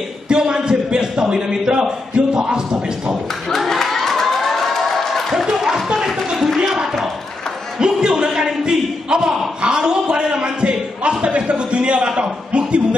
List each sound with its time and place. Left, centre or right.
0.3 s a man's voice: right
3.4 s a sound: centre; by 12.1 s right
12.2 s a man's voice: right